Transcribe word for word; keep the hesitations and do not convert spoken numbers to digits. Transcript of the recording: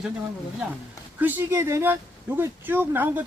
전쟁한 거거든요. 그 시기에 되면 요게 쭉 나온 것.